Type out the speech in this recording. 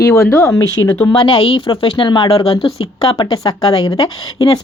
ಈ ಒಂದು ಮಿಷಿನು ತುಂಬಾ ಹೈ ಪ್ರೊಫೆಷ್ನಲ್ ಮಾಡೋರ್ಗಂತೂ ಸಿಕ್ಕಾಪಟ್ಟೆ ಸಕ್ಕತ್ತಾಗಿರುತ್ತೆ. ಇನ್ನು.